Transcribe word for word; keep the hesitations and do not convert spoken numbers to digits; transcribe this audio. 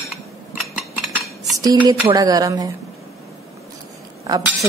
Steel ये थोड़ा गर्म है। अब इसे।